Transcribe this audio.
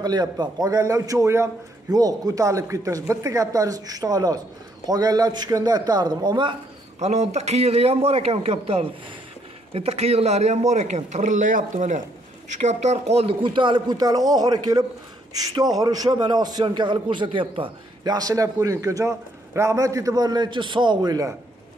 Qilyapman. Qolganlar uchovi ham yo'q, ko'tarilib ketdi. Bitta kaptaringiz tushdi xolos. Qolganlar tushganda aytardim. Ammo qanotda qiyig'i ham bor ekan kaptarni. Bitta qiyiqlari ham bor ekan, tirillayapti mana. Shu kaptar qoldi, ko'tarilib, ko'tarilib oxiri kelib tushdi, oxiri shu mana syomka qilib ko'rsatyapman. Yaxshilab ko'ring ukajon. Rahmat e'tiborlaringiz uchun, sog' bo'linglar.